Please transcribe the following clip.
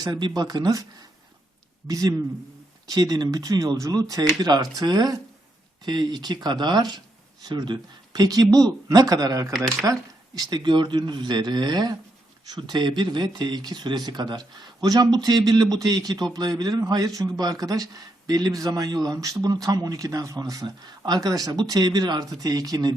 Bir bakınız. Bizim kedinin bütün yolculuğu T1 artı T2 kadar sürdü. Peki bu ne kadar arkadaşlar? İşte gördüğünüz üzere şu T1 ve T2 süresi kadar. Hocam bu T1 ile bu T2 toplayabilir miyim? Hayır, çünkü bu arkadaş belli bir zaman yol almıştı. Bunu tam 12'den sonrasını. Arkadaşlar bu T1 artı T2 ne?